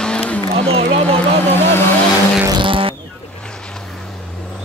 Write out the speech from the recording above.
Vamos, vamos, vamos, vamos.